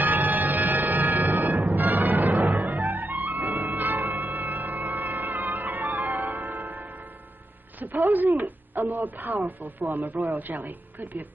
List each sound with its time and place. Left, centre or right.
0.0 s music: right
8.1 s speech: right